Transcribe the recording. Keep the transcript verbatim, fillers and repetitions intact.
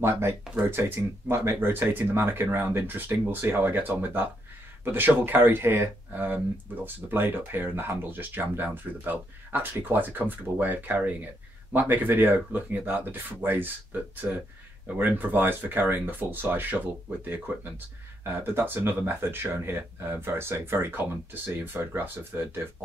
Might make rotating, might make rotating the mannequin round interesting. We'll see how I get on with that. But the shovel carried here, um, with obviously the blade up here and the handle just jammed down through the belt. Actually quite a comfortable way of carrying it. Might make a video looking at that, the different ways that uh, were improvised for carrying the full-size shovel with the equipment. Uh, but that's another method shown here, uh, very, say, very common to see in photographs of third Div.